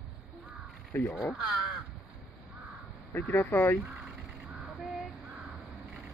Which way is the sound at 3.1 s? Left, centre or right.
Left.